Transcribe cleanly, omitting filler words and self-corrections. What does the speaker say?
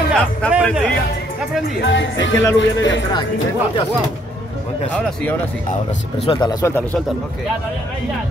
Está prendida. Está prendida. Es que la luz viene de atrás. Ponte así. Ponte así. Ahora sí, ahora sí. Ahora sí. Pero suéltala, suéltalo, suéltalo. Okay.